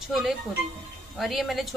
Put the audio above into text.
छोले पूरी। और ये मैंने